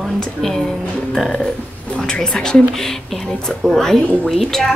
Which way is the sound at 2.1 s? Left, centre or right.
Centre.